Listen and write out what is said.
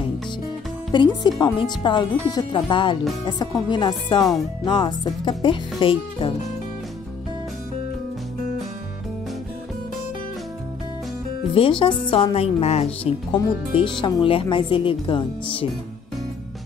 Principalmente para o look de trabalho, essa combinação, nossa, fica perfeita. Veja só na imagem como deixa a mulher mais elegante.